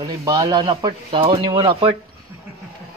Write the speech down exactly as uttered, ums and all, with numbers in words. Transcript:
Ano bala na part? Saon nimo na part.